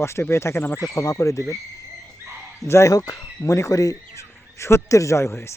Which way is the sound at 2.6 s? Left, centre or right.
Left.